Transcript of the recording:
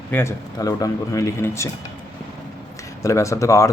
ঠিক আছে, তাহলে ওটা আমি প্রথমে লিখে নিচ্ছি। তাহলে ব্যাসার্ধকে আর।